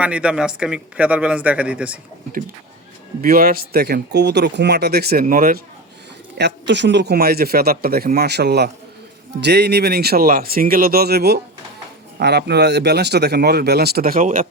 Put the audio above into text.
পানি দামে আজকে আমি ফেদার ব্যালেন্স দেখা দিতেছি। ভিউয়ার্স দেখেন কবুতরের খুমাটা দেখছেন, নরের এত সুন্দর খুমা, এই যে ফেদারটা দেখেন মাশাল্লাহ। যেই নেবেন ইনশাল্লাহ সিঙ্গেলও দেওয়া যাইব। আর আপনারা ব্যালেন্সটা দেখেন, নরের ব্যালেন্সটা দেখাও।